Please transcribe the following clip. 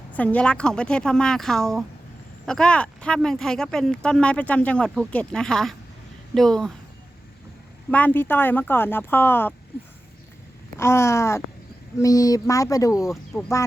สัญลักษณ์ของประเทศพม่าเขา แล้วก็ถ้าเมืองไทยก็เป็นต้นไม้ประจำจังหวัดภูเก็ตนะคะ ดู บ้านพี่ต้อยเมื่อก่อนนะพ่อ มีไม้ประดู่ปลูกบ้าน